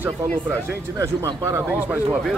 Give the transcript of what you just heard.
Já falou pra gente, né, Gilmar? Parabéns mais uma vez.